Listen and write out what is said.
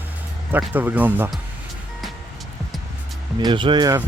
Tak to wygląda. Mierzeja.